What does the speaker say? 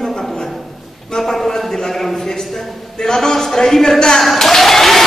M'ha parlat de la gran festa de la nostra llibertat.